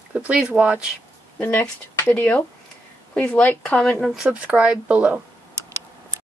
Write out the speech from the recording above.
So please watch the next video. Please like, comment, and subscribe below.